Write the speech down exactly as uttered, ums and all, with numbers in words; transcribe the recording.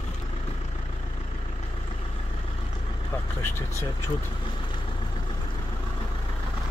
Park steht sehr gut.